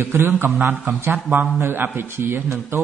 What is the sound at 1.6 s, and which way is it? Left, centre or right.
Speech, right.